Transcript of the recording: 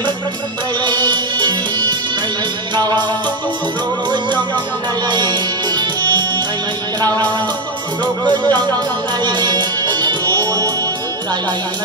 ព្រៃក្រោទុំលោកចង់ណៃ ព្រៃក្រោលោកចង់ណៃ ខ្លួន។